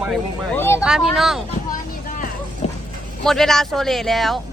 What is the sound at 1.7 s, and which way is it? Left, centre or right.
Vehicle, left.